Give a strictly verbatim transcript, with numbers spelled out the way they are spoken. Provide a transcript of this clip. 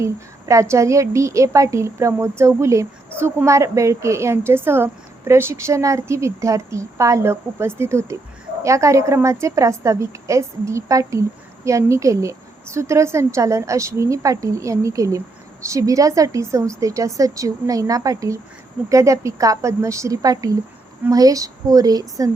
प्राचार्य D A Patil, Pramod Chougule, सुकुमार बेळके यांच्यासह प्रशिक्षणार्थी विद्यार्थी, पालक उपस्थित होते. या कार्यक्रमाचे प्रास्ताविक एस डी पाटील यांनी केले. सूत्रसंचालन अश्विनी पाटील यांनी केले. शिबिरासाठी संस्थेच्या सचिव नयना पाटील, मुख्याध्यापिका पद्मश्री पाटील, महेश होरे.